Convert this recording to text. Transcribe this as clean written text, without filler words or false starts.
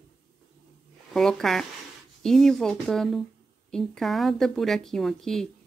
Colocar indo e voltando em cada buraquinho aqui.